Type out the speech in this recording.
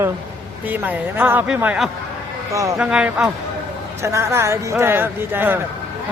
ปีใหม่ใช่ไหมครับ ปีใหม่เอา ก็ ยังไงเอา ชนะได้แล้วดีใจครับดีใจให้แบบ